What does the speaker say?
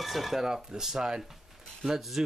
Set that off to the side. Let's zoom.